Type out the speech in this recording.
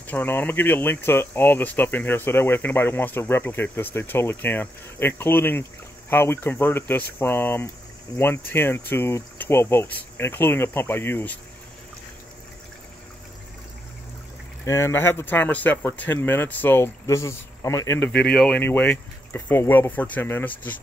Turn on. I'm gonna give you a link to all the stuff in here, so that way if anybody wants to replicate this, they totally can, including how we converted this from 110 to 12 volts, including the pump I used. And I have the timer set for 10 minutes, so I'm gonna end the video anyway, well before 10 minutes, just